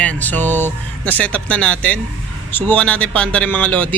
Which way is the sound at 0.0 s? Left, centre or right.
Centre.